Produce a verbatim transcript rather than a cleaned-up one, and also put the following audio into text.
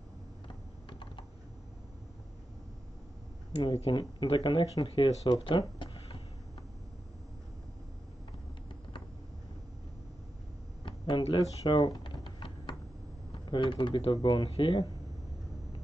We can, the connection here is softer. And let's show a little bit of bone here.